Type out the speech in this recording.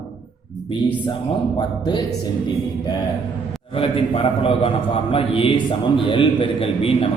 B சமம் 10 centimetre. செவ்வகத்தின் பரப்பளவுக்கான formula ஏ சமம் எல் பெருக்கல் பி. நமக்கு.